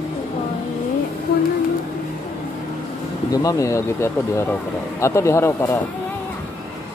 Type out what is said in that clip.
かわいい。こんなに。じゃあマミあげて、後で払うから。後で払うから。いやいや。